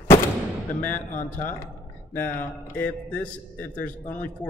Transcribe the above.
The mat on top. Now, if there's only 4